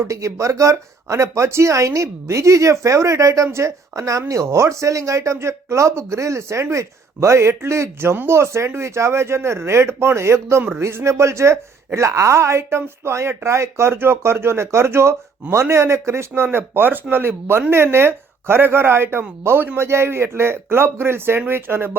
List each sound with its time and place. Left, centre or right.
0.1 s speech: right